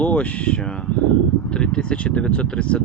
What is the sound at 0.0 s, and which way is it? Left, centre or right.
Speech, left.